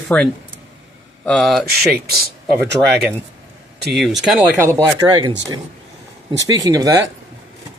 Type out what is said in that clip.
Different shapes of a dragon to use, kind of like how the Black Dragons do. And speaking of that,